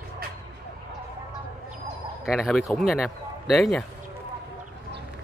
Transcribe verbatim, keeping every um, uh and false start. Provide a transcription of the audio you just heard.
Cây này hơi bị khủng nha anh em, đế nha.